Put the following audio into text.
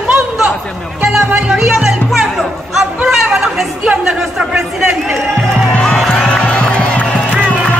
Mundo que la mayoría del pueblo aprueba la gestión de nuestro presidente.